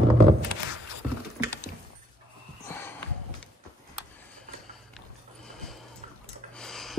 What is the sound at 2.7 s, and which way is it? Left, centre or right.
Snort, centre.